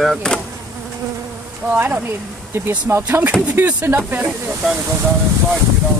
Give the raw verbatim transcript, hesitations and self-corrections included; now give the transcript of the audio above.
Yeah. Well, I don't need to be smoked. I'm confused enough as it is. Time to go down inside and get out.